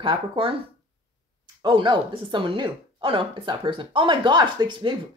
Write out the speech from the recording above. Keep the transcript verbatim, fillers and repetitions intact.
Capricorn. Oh no, this is someone new. Oh no, it's that person. Oh my gosh, they, they've,